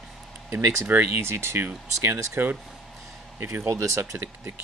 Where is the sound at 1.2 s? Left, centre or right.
Right.